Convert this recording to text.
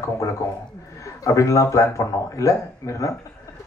உங்களுக்கும் அப்படின்லாம் பிளான் பண்ணோம் இல்லை மிர்னா?